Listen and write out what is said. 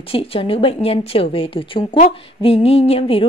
Trị cho nữ bệnh nhân trở về từ Trung Quốc vì nghi nhiễm virus.